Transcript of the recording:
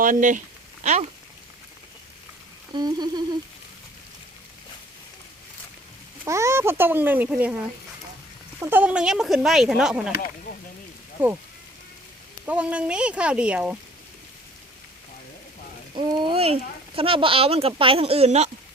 อนเด้เอ้า ป้าฝนตกวังหนึ่งนี่เพิ่นเนี่ยฮะ ฝนตกวังหนึ่งยังมาขึ้นไว้แท้เนาะเพิ่นน่ะ โอ้ ก็วังหนึ่งนี่ข้าวเดียว อุ้ยคันว่าบ่เอามันก็ไปทางอื่นเนาะ